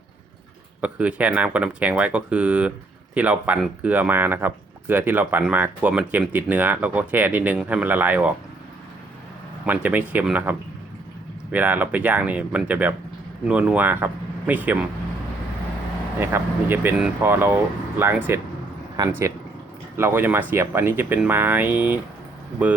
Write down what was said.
ก็คือแช่น้ำกับน้ำแข็งไว้ก็คือที่เราปั่นเกลือมานะครับ เกลือที่เราปั่นมากลัวมันเค็มติดเนื้อเราก็แช่นิดนึงให้มันละลายออก มันจะไม่เค็มนะครับ เวลาเราไปย่างนี่มันจะแบบนัวๆครับ ไม่เค็ม นี่ครับนี่จะเป็นพอเราล้างเสร็จหั่นเสร็จ เราก็จะมาเสียบ อันนี้จะเป็นไม้ เบอ